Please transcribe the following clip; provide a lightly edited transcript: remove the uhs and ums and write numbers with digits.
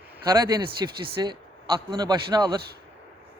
Karadeniz çiftçisi aklını başına alır.